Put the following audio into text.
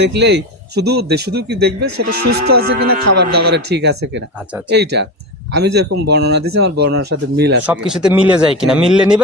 দেখলেই শুধু শুধু কি দেখবে সেটা সুস্থ আছে কিনা, খাবার দাবারে ঠিক আছে কিনা। আচ্ছা আচ্ছা। এইটা আমি যেরকম বর্ণনা দিচ্ছি আমার বর্ণনার সাথে মিল আছে, সবকিছুতে মিলে যায় কিনা, মিললে নিবে।